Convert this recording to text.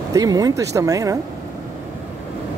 Tem muitas também, né?